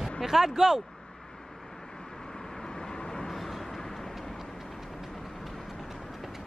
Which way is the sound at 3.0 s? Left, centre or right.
Centre.